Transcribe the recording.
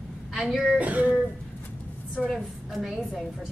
And you're sort of amazing for